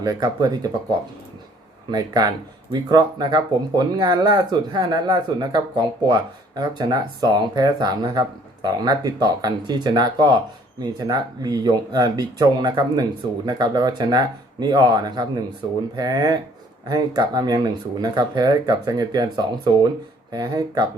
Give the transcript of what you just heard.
เลยครับเพื่อที่จะประกอบ ในการวิเคราะห์นะครับ ผมผลงานล่าสุด 5 นัดล่าสุดนะครับของปัวนะครับชนะ 2 แพ้ 3 นะครับ 2 นัดติดต่อกันที่ชนะก็มีชนะลียงดิชงนะครับ1-0นะครับแล้วก็ชนะนิออนะครับ1-0 แพ้ให้กับอาเมียง 1-0นะครับแพ้ให้กับเซงเตียน 2-0 แพ้ให้กับ